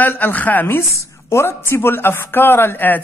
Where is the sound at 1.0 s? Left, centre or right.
Left.